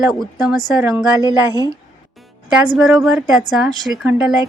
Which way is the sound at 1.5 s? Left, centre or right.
Centre.